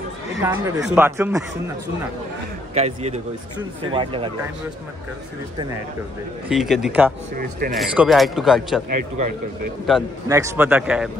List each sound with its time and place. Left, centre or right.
0.4 s speech: centre
2.7 s speech: centre
6.5 s a man's voice: centre
9.8 s a man's voice: centre